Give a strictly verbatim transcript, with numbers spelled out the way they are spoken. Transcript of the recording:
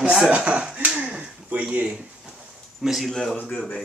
But yeah, Missy Love, what's good, baby?